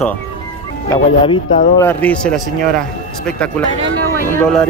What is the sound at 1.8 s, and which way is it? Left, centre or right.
Speech, centre.